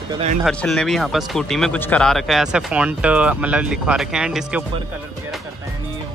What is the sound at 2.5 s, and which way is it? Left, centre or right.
Speech, centre.